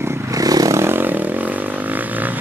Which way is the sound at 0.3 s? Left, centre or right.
Right.